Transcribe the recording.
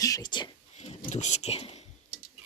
Шить Дуськи.